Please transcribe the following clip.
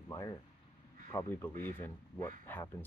Admire it. Probably believe in what happens.